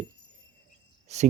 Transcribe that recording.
Sing.